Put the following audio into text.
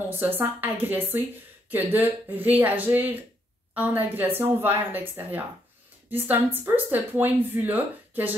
On se sent agressé que de réagir en agression vers l'extérieur. Puis c'est un petit peu ce point de vue-là que j'ai.